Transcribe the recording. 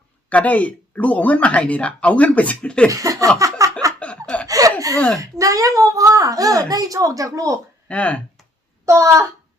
ก็ได้ลูกเอาเงินมาให้นี่ล่ะ เอาเงินไปซื้อเลข เออ นายยังบ่พอ เออ ได้โชคจากลูก เออ ต่อ